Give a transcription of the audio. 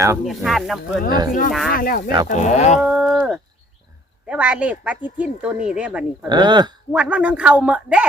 เอา เนี่ยท่านน้ำเพิ่น เออ สินะ มาแล้วแม่ ครับผม เออ แต่ว่าเลขปฏิทินตัวนี้เด้บัดนี้ เออ งวดวันหนึ่งเข้าเมื่อเด้